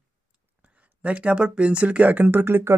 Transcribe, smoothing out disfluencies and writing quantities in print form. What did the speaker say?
Next यहाँ पर pencil के आइकन पर क्लिक कर।